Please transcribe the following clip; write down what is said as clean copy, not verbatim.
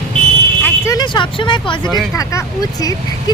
Actually সবসময় positive থাকা উচিত।